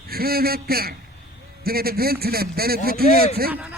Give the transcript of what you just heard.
শোয়েব আক্তার, যেটা বলছিলাম, বড় গতি রয়েছে।